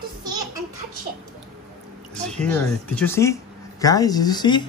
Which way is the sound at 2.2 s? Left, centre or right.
Centre.